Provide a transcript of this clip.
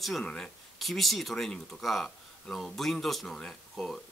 中のね、厳しいトレーニングとか、部員同士のね、こう。